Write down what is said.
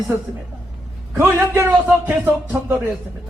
있었습니다. 그 형제를 와서 계속 전도를 했습니다.